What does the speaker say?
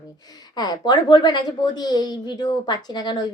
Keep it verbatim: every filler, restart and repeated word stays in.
হ্যাঁ, পরে বলবে না যে বৌদি এই ভিডিও পাচ্ছি না কেন, ওই।